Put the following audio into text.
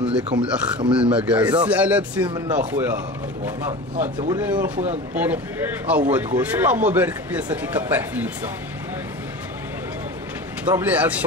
لكم الأخ من المكازا. السلعة لابسين منا أخويا رضوان. ها انت وريني أخويا البولو، ها هو تقول اللهم بارك، بياسه كي كطيح في اللبسه. ضرب لي على.